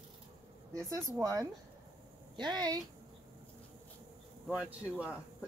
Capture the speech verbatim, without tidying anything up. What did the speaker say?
This is one. Yay. Going to uh, put